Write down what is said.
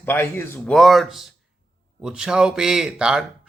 By his words, উৎসাহ পেয়ে তার।